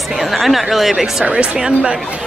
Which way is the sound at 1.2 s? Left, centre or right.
Right.